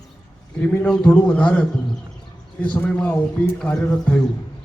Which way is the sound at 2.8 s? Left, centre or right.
Centre.